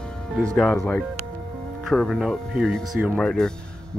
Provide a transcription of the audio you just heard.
This guy's like curving up here. You can see him right there.